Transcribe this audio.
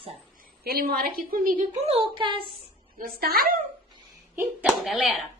Ele mora aqui comigo e com o Lucas. Gostaram? Então, galera,